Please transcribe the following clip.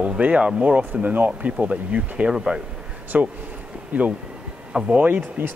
They are more often than not people that you care about. So, avoid these